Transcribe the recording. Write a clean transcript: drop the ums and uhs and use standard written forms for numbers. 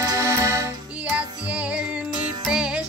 Y así en mi pecho.